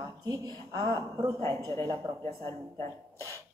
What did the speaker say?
A proteggere la propria salute.